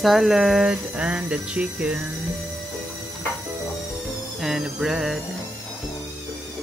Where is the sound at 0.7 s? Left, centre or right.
Right.